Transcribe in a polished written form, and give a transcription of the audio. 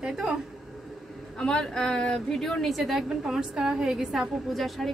তাই তো? আমার ভিডিওর নিচে দেখবেন কমেন্টস করা হয়ে গেছে, আপু পূজার শাড়ি।